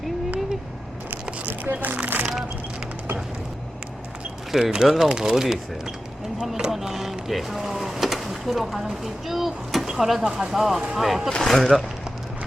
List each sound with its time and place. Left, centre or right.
1.1 s a sound: right
4.6 s speech: centre
11.3 s speech: centre